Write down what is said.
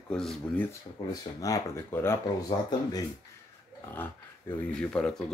Coisas bonitas para colecionar, para decorar, para usar também. Tá? Eu envio para todo